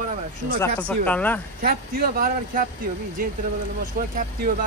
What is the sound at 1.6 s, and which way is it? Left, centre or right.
Speech, right.